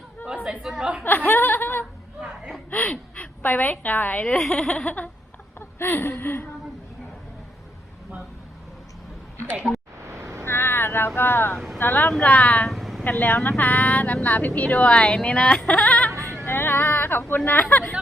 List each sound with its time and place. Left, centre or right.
0.6 s a woman's voice: centre
1.0 s chuckle: left
2.2 s gasp: centre
2.6 s a woman's voice: left
4.4 s speech: centre
5.5 s speech: left
10.0 s cat: right
10.4 s boat: left
11.8 s speech: left
12.6 s a sound: centre
13.1 s speech: left
16.5 s a sound: left